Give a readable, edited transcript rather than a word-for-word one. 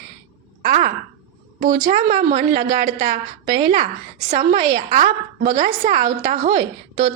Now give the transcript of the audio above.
આ પૂજામાં મન લગાડતા પહેલાં સમયે આ બગાસા આવતા હોય તો.